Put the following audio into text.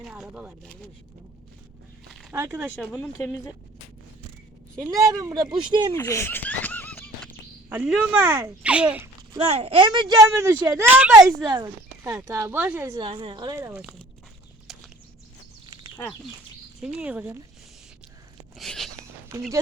Araba vardı arkadaşlar. Arkadaşlar bunun temizle. Sen ne yapıyorsun burada? Buş diyemeyeceğim. Alo man. Lan emeceğim şey. Ne yaparsın sen burada? Ha tamam boş ver sen. Orayı da boş ver. Ha. Sen niye kocaman? Şimdi.